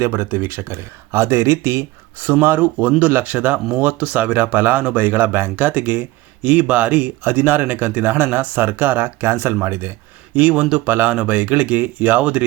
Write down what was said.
ಬರುತ್ತೆ ವೀಕ್ಷಕರೇ. ಅದೇ ರೀತಿ ಸುಮಾರು 1,30,000 ಫಲಾನುಭವಿಗಳ ಬ್ಯಾಂಕ್ ಖಾತೆಗೆ ಈ ಬಾರಿ 16ನೇ ಕಂತಿನ ಹಣನ ಸರ್ಕಾರ ಕ್ಯಾನ್ಸಲ್ ಮಾಡಿದೆ. ಈ ಒಂದು ಫಲಾನುಭವಿಗಳಿಗೆ ಯಾವುದೇ.